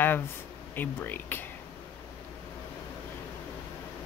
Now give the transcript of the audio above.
Have a break.